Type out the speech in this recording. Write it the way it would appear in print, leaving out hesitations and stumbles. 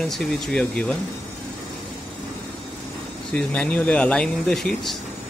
Which we have given. So he is manually aligning the sheets.